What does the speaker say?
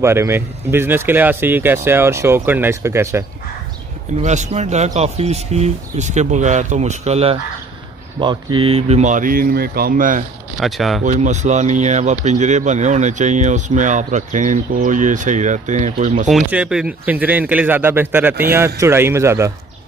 बारे में बिजनेस के लिहाज से ये कैसे है और शौक करना इसका कैसा है? इन्वेस्टमेंट है काफ़ी इसकी, इसके बगैर तो मुश्किल है। बाकी बीमारी इनमें कम है। अच्छा। कोई मसला नहीं है, वह पिंजरे बने होने चाहिए, उसमें आप रखें इनको, ये सही रहते हैं, कोई मसला। ऊंचे पिंजरे इनके लिए ज़्यादा बेहतर रहते हैं या चौड़ाई में ज़्यादा?